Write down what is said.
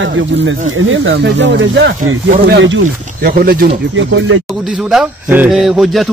ያደጉ እነዚህ እኔ ከዛ ወደዛ የኮሌጁ ነው። የኮሌጁ ነው። የኮሌጅ Guddisuudhaaf hojjetu.